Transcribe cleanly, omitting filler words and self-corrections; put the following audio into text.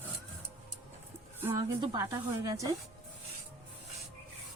আমার কিন্তু বাটা হয়ে গেছে।